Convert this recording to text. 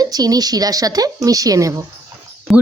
চিনি শিরার সাথে মিশিয়ে নেব।